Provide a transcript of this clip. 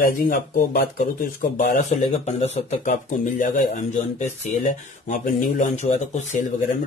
Pricing आपको बात करूँ तो इसको 1200 लेकर 1500 तक आपको मिल जाएगा। अमेज़न पे सेल है, वहाँ पे न्यू लॉन्च हुआ था, कुछ सेल वगैरह में।